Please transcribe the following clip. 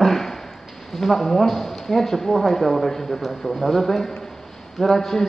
There's not 1 inch of floor height elevation differential. Another thing that I choose.